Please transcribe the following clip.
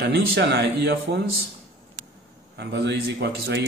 Tanisha na earphones ambazo hizi kwa Kiswahili.